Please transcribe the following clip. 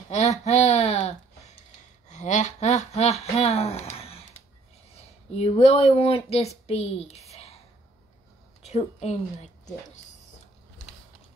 You really want this beef to end like this.